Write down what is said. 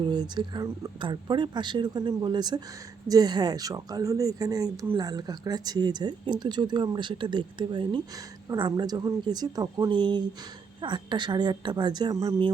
রয়েছে। কারণ তারপরে পাশের ওখানে বলেছে যে হ্যাঁ, সকাল হলে এখানে একদম লাল কাঁকড়া ছেয়ে যায়, কিন্তু যদিও আমরা সেটা দেখতে পাইনি, কারণ আমরা যখন গেছি তখন এই 8টা 8:30 বাজে। আমার মেয়ে।